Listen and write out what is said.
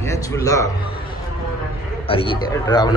ये झूला और ये डरावना।